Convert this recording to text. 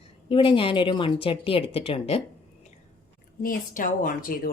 ഇവിടെ ഞാനൊരു മൺചട്ടി എടുത്തിട്ടുണ്ട്. ഇനി സ്റ്റൗ ഓൺ ചെയ്ത്.